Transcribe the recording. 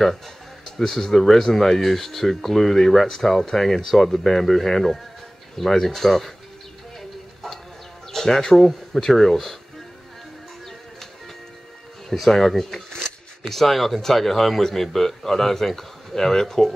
This is the resin they use to glue the rat's tail tang inside the bamboo handle. Amazing stuff. Natural materials. He's saying I can take it home with me, but I don't think our airport